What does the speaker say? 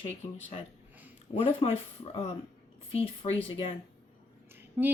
Shaking his head. What if my feet freeze again? Ні.